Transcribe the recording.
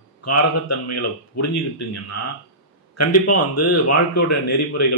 காரகத்தன்மைகளை புரிஞ்சுக்கிட்டீங்கன்னா கண்டிப்பாக வந்து வாழ்க்கையோட நெறிமுறைகள்.